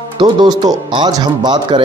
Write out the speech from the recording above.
तो दोस्तों आज हम बात करें।